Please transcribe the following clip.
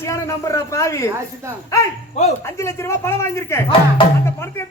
Number பாவி. 5 லட்சம் ரூபாய் பணம் வாங்கியிருக்கேன். அந்த பணத்தை.